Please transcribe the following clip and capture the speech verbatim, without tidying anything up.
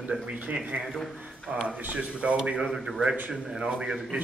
That we can't handle. Uh, it's just with all the other direction and all the other issues.